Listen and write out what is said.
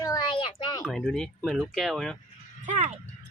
อยากได้ ไหนดูดิเหมือนลูกแก้วเลยเนาะ ใช่